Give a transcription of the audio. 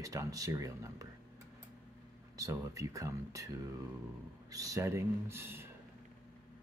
On serial number. So if you come to settings,